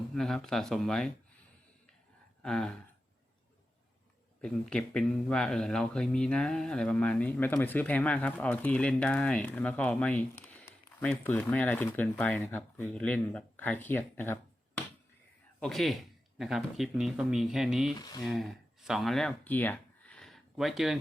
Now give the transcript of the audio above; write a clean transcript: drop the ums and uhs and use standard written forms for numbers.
นะครับ สะสมไว้ เป็นเก็บเป็นว่าเราเคยมีนะอะไรประมาณนี้ ไม่ต้องไปซื้อแพงมากครับ เอาที่เล่นได้แล้วก็ไม่ฝืดไม่อะไรจนเกินไปนะครับ คือเล่นแบบคลายเครียดนะครับ โอเคนะครับ คลิปนี้ก็มีแค่นี้สองอันแล้วเกียร์ ไว้เจอ